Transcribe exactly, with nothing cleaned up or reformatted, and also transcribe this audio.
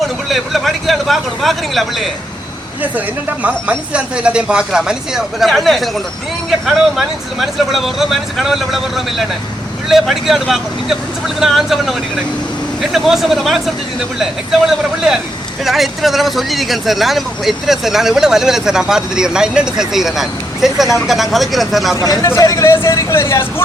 பிள்ளை பிள்ளை படிக்கிறான்னு பார்க்கணும். பாக்குறீங்களா பிள்ளை? இல்ல சார், என்னண்டா ம- மனுஷன் சார் எல்லாத்தையும் பாக்குறா மனுஷன் அண்ணே, கொண்டு நீங்க கனவு மனுஷ மனசுல விழ வர்றோம், மனுஷ கனவுல விழ வர்றோம் இல்லன்னு பிள்ளைய படிக்கிறான்னு பார்க்கணும். இங்க பிரின்சிபலுக்கு நான் ஆன்சர் பண்ண வேண்டி கிடக்கு. என்ன மோசமான மார்க்ஸ் எடுத்து இந்த பிள்ளை எக்ஸாம் எழுத போற பிள்ளையா அது? நான் எத்தனை தடவை சொல்லியிருக்கேன் சார். நான் எத்தனை சார், நான் எவ்வளவு வலுவலை சார் நான் பார்த்து தெரிகிறேன். நான் என்னென்னு சார் செய்கிறேன் நான்? சரி சார், நான் நான் கதைக்கிறேன் சார். நான் என்ன செய்றீங்களே செய்றீங்களே ஸ்கூல்.